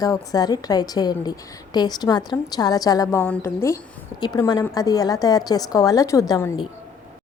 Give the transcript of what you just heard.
ఒకసారి ట్రై చేయండి. టేస్ట్ మాత్రం చాలా చాలా బాగుంటుంది. ఇప్పుడు మనం అది ఎలా తయారు చేసుకోవాలో చూద్దామండి.